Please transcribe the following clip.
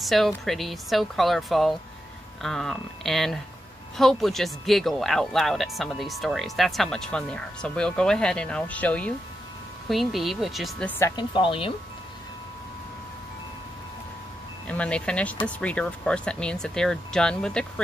So pretty, so colorful, and Hope would just giggle out loud at some of these stories. That's how much fun they are. So we'll go ahead and I'll show you Queen Bee, which is the second volume. And when they finish this reader, of course, that means that they're done with the